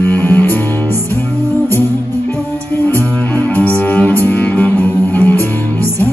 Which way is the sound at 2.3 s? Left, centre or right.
Left.